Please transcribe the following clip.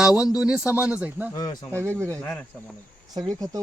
द्रावण दोन्ही समानच आहेत ना? हो, काय वेगवेगळे आहेत? नाही, समान. सगळी खतं.